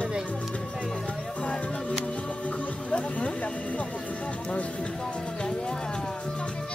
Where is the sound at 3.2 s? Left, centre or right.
Left.